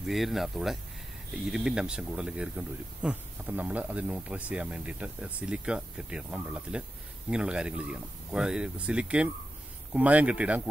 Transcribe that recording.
വേരിനകത്തൂടെ ഇരുമ്പിൻ്റെ അംശം കൂടുതൽ കയറിക്കൊണ്ട് വരും. അപ്പം നമ്മൾ അത് ന്യൂട്രലൈസ് ചെയ്യാൻ വേണ്ടിയിട്ട് സിലിക്ക കെട്ടിയിടണം വെള്ളത്തിൽ. ഇങ്ങനെയുള്ള കാര്യങ്ങൾ ചെയ്യണം. സിലിക്കയും കുമ്മായം കെട്ടിയിടാം.